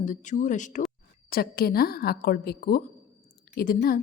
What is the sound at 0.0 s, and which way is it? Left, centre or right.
A woman's voice, left.